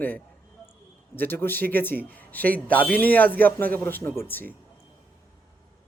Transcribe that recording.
যেটুকু শিখেছি সেই দাবি নিয়ে আজকে আপনাকে প্রশ্ন করছি।